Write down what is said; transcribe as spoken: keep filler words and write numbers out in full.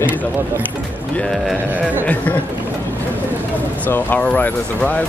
Yeah! So our ride has arrived.